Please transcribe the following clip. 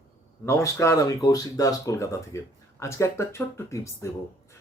নমস্কার, আমি কৌশিক দাস, কলকাতা থেকে। আজকে একটা ছোট্ট টিপস দেব।